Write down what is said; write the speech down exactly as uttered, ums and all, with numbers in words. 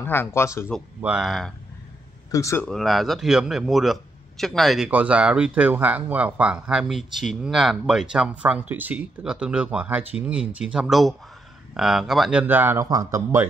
Hàng qua sử dụng và thực sự là rất hiếm để mua được. Chiếc này thì có giá retail hãng vào khoảng hai mươi chín nghìn bảy trăm franc Thụy Sĩ, tức là tương đương khoảng hai mươi chín nghìn chín trăm đô. À, các bạn nhân ra nó khoảng tầm bảy.